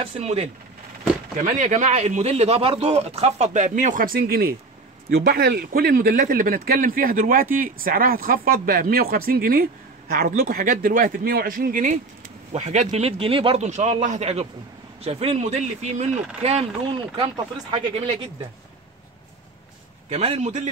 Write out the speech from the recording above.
نفس الموديل. كمان يا جماعة الموديل ده برضو اتخفض بقى ب 150 جنيه. يبقى إحنا كل الموديلات اللي بنتكلم فيها دلوقتي سعرها اتخفض بقى ب 150 جنيه. هعرض لكم حاجات دلوقتي ب 120 جنيه وحاجات ب 100 جنيه برضو ان شاء الله هتعجبكم. شايفين الموديل فيه منه كام لون وكام تطريز، حاجة جميلة جدا. كمان الموديل.